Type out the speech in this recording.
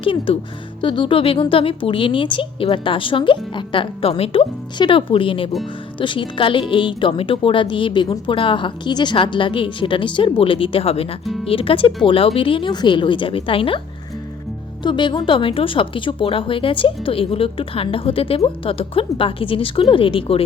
কিন্তু। তো দুটো বেগুন তো আমি পুড়িয়ে নিয়েছি, এবার তার সঙ্গে একটা টমেটো সেটাও পুড়িয়ে নেব। তো শীতকালে এই টমেটো পোড়া দিয়ে বেগুন পোড়া, আহা কী যে স্বাদ লাগে সেটা নিশ্চয়ই বলে দিতে হবে না। এর কাছে পোলাও বিরিয়ানিও ফেল হয়ে যাবে, তাই না? তো বেগুন টমেটো সব কিছু পোড়া হয়ে গেছে, তো এগুলো একটু ঠান্ডা হতে দেবো, ততক্ষণ বাকি জিনিসগুলো রেডি করে।